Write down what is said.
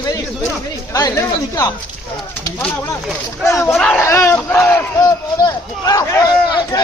എല്ലാവരും നിൽക്കാം.